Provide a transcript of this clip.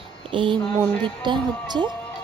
এই মন্দিরটা হচ্ছে।